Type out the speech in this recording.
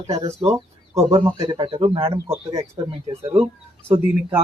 Terrace లో కొబ్బరి మొక్క అయితే పెట్టారు. మేడం కొత్తగా ఎక్స్పెరిమెంట్ చేశారు. సో దీనికి.